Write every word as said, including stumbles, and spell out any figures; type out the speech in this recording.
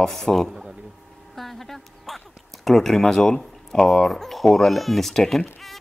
Of clotrimazole or oral nystatin.